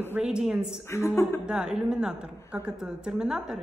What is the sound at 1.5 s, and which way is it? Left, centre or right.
A woman's voice, centre.